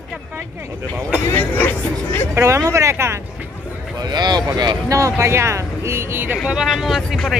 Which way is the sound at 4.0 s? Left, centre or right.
Right.